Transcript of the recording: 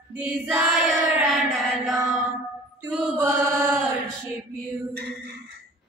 Desire and I long to worship you.